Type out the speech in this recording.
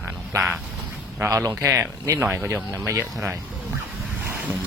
หารของปลา เราเอาลงแค่นิดหน่อยก็โยมนะไม่เยอะเท่าไหร่